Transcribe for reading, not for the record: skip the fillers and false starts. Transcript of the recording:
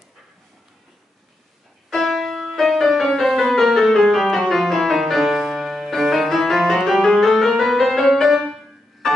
(no speech)